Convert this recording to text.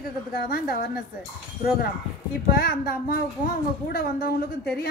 இருக்கிறதுக்காக தான் இந்த அவேர்னஸ் ப்ரோக்ராம். இப்போ அந்த அம்மாவுக்கும் அவங்க கூட வந்தவங்களுக்கும் தெரியும்.